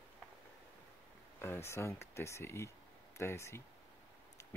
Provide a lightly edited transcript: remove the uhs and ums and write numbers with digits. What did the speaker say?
1.5 TSI.